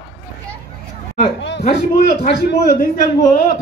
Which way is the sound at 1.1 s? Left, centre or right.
Left.